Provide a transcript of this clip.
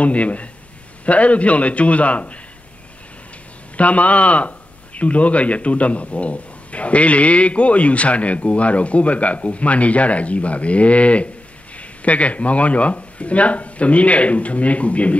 နေမယ်။အဲ့လိုဖြစ်အောင်လဲကြိုးစားရမယ်။ဒါမှလူလောကကြီးကတိုးတက်မှာပေါ့ ။ အေးလေကို့အယူဆနဲ့ကိုကတော့ကိုယ့်ဘက်ကကိုမှန်နေကြတာကြီးပါပဲ။ကဲကဲမောင်ကောင်းကျော် ခင်ဗျာ သမီးနဲ့အတူထမင်းကူပြင်ပြီး။